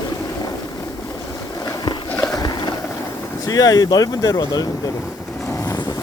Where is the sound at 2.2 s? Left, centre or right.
Left.